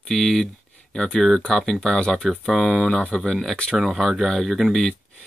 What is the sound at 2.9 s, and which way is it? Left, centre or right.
Speech, left.